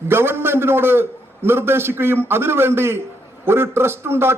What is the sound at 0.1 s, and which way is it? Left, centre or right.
A man's voice, right.